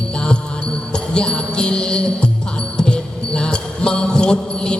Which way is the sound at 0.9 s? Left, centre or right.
Centre.